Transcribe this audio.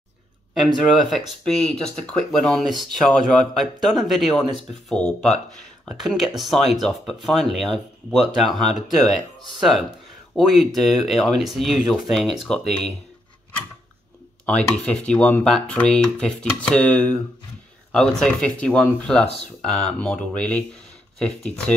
M0FXB, just a quick one on this charger. I've done a video on this before, but I couldn't get the sides off, but finally I've worked out how to do it. So all you do, I mean, it's the usual thing. It's got the ID51 battery, 52, I would say 51 plus model really, 52.